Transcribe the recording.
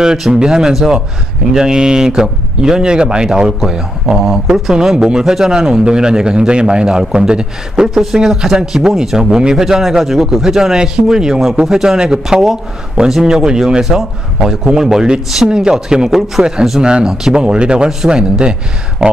준비하면서 굉장히 이런 얘기가 많이 나올 거예요. 골프는 몸을 회전하는 운동이라는 얘기가 굉장히 많이 나올 건데, 골프 스윙에서 가장 기본이죠. 몸이 회전해가지고 그 회전의 힘을 이용하고 회전의 그 파워, 원심력을 이용해서 공을 멀리 치는 게 어떻게 보면 골프의 단순한 기본 원리라고 할 수가 있는데,